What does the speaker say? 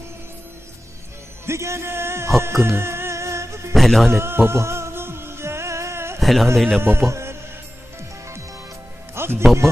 Hakkını helal et baba. Helal eyle baba. Baba.